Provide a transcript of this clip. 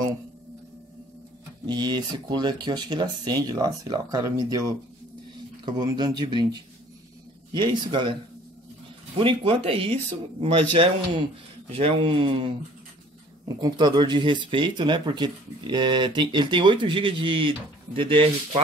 E esse cooler aqui, eu acho que ele acende lá, sei lá, o cara me deu, acabou me dando de brinde. E é isso, galera. Por enquanto é isso, mas já é um computador de respeito, né? Porque ele tem 8 GB de DDR4.